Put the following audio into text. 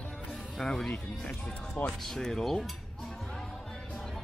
Don't know whether you can actually quite see it all.